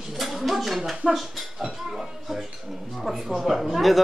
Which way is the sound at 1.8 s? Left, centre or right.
Centre.